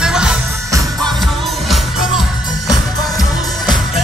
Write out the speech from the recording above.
Come on.